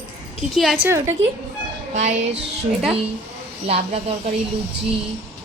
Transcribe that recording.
কি কি আছে ওটা কি? পায়েস, সুজি, লাবড়া তরকারি, লুচি।